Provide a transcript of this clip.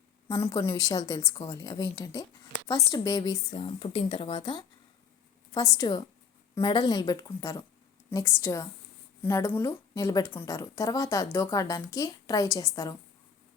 మనం కొన్ని విషయాలు తెలుసుకోవాలి. అవి ఏంటంటే, ఫస్ట్ బేబీస్ పుట్టిన తర్వాత ఫస్ట్ మెడలు నిలబెట్టుకుంటారు, నెక్స్ట్ నడుములు నిలబెట్టుకుంటారు, తర్వాత దోకాడడానికి ట్రై చేస్తారు.